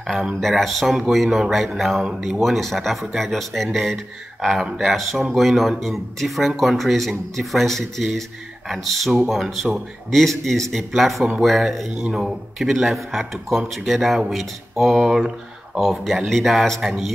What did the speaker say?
There are some going on right now. The one in South Africa just ended. There are some going on in different countries, in different cities, and so on. So this is a platform where, you know, QubitLife had to come together with all of their leaders and